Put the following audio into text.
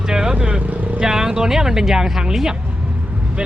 เจอก็คือยางตัวเนี้ยมันเป็นยางทางเรียบ